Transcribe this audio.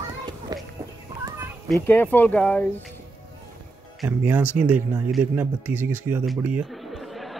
Be careful, guys. Ambience नहीं देखना, ये देखना बत्तीसी किसकी ज़्यादा बड़ी है।